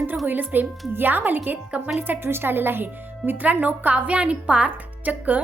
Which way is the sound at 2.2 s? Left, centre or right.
Right.